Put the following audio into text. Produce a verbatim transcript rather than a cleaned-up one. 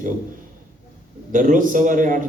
દરરોજ સવારે આઠ.